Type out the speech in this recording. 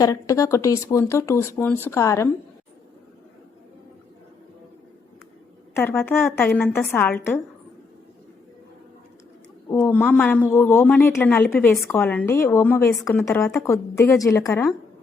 కరెక్ట్గా ఒక టీ స్పూన్తో 2 స్పూన్స్ కారం, తర్వాత తగినంత సాల్ట్, ఓమ. మనము ఓమని ఇట్లా నలిపి వేసుకోవాలండి. ఓమ వేసుకున్న తర్వాత కొద్దిగా జీలకర్ర.